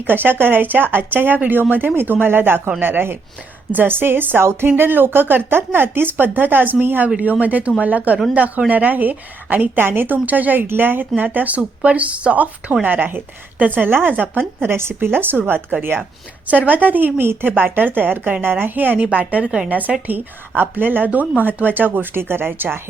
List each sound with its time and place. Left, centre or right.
0.1 s a woman's voice: right
16.5 s a woman's voice: right
19.1 s speech: right
19.7 s a woman's voice: right